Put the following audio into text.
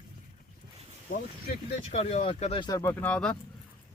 Balık şu şekilde çıkarıyor arkadaşlar, bakın ağdan.